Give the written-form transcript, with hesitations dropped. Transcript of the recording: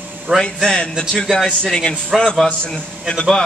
Right then, the two guys sitting in front of us in the bus.